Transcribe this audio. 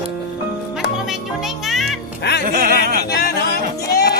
มันโมเมนอยู่ในงาน ฮะนี่แหละในงานเหรอเย้